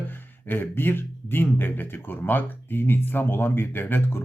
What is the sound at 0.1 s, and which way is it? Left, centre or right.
Speech, left.